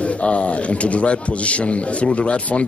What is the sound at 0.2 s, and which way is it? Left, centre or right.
Speech, left.